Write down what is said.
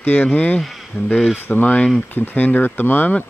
Down here, and there's the main contender at the moment.